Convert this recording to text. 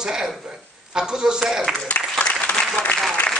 Serve? A cosa serve? Non guardate.